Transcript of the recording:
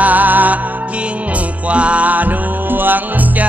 ยิ่งกว่าดวงใ